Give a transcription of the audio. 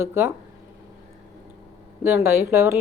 വെക്കുക. ഇത് കണ്ടോ, ഈ ഫ്ലേവറിൽ.